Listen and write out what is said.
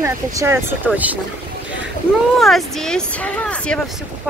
Отличаются точно. Ну, а здесь все вовсю купаются.